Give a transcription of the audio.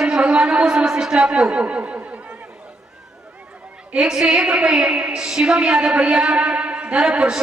भगवानों को, समस्त स्टाफ को। 101 रुपये शिवम यादव भैया दरपुर।